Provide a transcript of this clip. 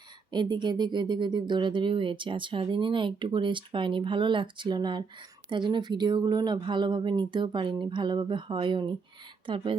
এদিক এদিক এদিক এদিক দৌড়াদৌড়ি হয়েছে। আর সারাদিনই না একটুকু রেস্ট পাইনি, ভালো লাগছিলো না আর, তাই জন্য ভিডিওগুলো না ভালোভাবে নিতেও পারিনি, ভালোভাবে হয়ও নি। তারপরে।